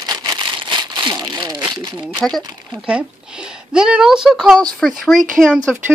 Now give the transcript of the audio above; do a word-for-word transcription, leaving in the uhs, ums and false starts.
Come on, there, seasoning packet. Okay. Then it also calls for three cans of tuna.